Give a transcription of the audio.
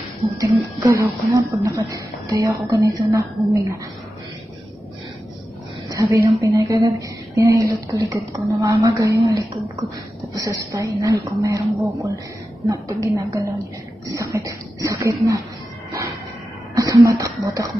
Munting galaw ko lang pag nakatayo ako ganito na huminga. Sabi ng Pinay kagabi, pinahilot ko likod ko, namamaga yung likod ko. Tapos sa spinal ko, mayroong bukol na pag ginagalaw niya, sakit, sakit na. At tumatakbo-takbo.